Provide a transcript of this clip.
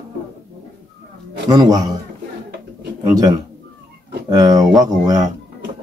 Ŋän wa̱a̱. Ɛn jɛn. Wakɛ wɛ̈ɛ̈.